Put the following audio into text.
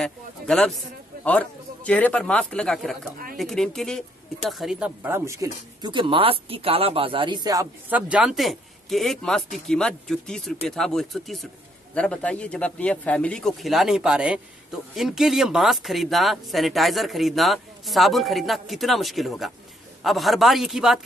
Gloves और चेहरे पर मास्क लगा के रखा हूँ, लेकिन इनके लिए इतना खरीदना बड़ा मुश्किल है, क्योंकि मास्क की कालाबाजारी से आप सब जानते हैं कि एक मास्क की कीमत जो 30 रुपये था वो 130 रुपये। जरा बताइए, जब अपनी फैमिली को खिला नहीं पा रहे हैं तो इनके लिए मास्क खरीदना, सैनिटाइजर खरीदना, साबुन खरीदना कितना मुश्किल होगा। अब हर बार एक ही बात।